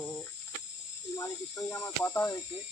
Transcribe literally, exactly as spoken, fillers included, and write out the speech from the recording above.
এই মালিকের সঙ্গে আমার কথা হয়েছে।